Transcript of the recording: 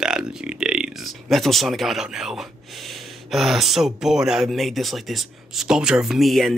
Past few days? Metal Sonic, I don't know. So bored I made this like this sculpture of me and